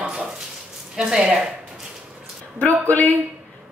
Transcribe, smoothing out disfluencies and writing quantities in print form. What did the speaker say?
Alltså. Jag säger det. Broccoli.